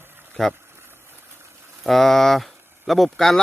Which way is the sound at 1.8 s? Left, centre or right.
Centre.